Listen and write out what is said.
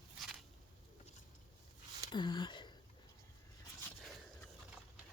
আর।